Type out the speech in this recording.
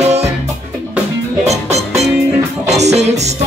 I said stop.